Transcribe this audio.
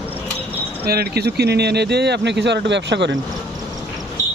এর কিছু কিনে নিয়ে এনে দিয়ে আপনি কিছু আর একটু ব্যবসা করেন।